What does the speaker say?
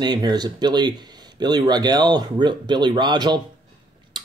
Name here? Is it Billy Ragel? Billy Rogel?